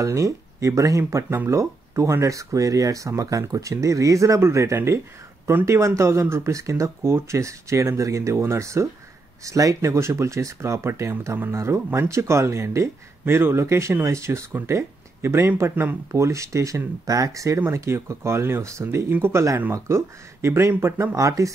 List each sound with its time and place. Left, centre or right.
0.0 s speech: right
16.1 s speech: right